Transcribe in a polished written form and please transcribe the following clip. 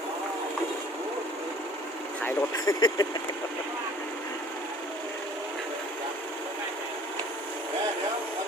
ขายรถ